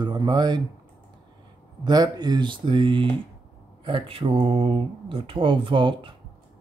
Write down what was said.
That I made. That is the 12 volt.